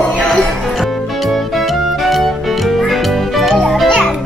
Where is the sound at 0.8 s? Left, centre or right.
Centre.